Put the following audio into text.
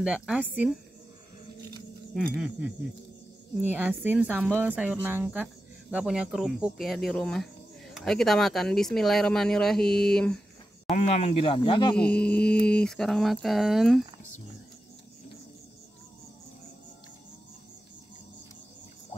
Ada asin. Ini asin, sambal, sayur nangka. Gak punya kerupuk ya di rumah. Ayo kita makan. Bismillahirrahmanirrahim. Jaga, Bu. Sekarang makan.